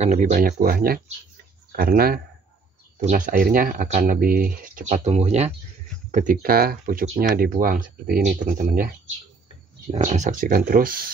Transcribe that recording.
Lebih banyak buahnya karena tunas airnya akan lebih cepat tumbuhnya ketika pucuknya dibuang seperti ini teman-teman ya. Nah, saksikan terus.